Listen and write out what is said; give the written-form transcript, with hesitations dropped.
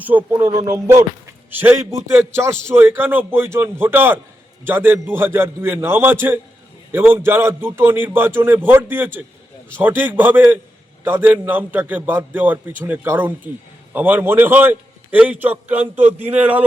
215 নম্বর সেই বুথে 491 জন ভোটার যাদের 2002-এ নাম আছে এবং যারা দুটো নির্বাচনে ভোট দিয়েছে সঠিকভাবে, তাদের নামটাকে বাদ দেওয়ার পিছনে কারণ কি? আমার মনে হয় এই চক্রান্ত দিনের আলো।